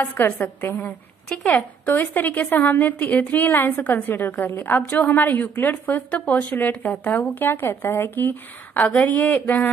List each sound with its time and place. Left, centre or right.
0.0 s a woman's voice: left